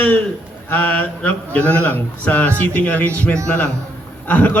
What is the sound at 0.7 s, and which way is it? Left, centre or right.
A man's voice, left.